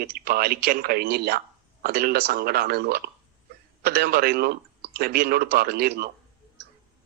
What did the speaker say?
പാലിക്കാൻ കഴിഞ്ഞില്ല, അതിലുള്ള സങ്കടമാണ് എന്ന് പറഞ്ഞു. അപ്പൊ അദ്ദേഹം പറയുന്നു, നബി എന്നോട് പറഞ്ഞിരുന്നു,